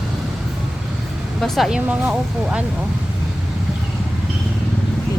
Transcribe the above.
Basa yung mga upuan, oh.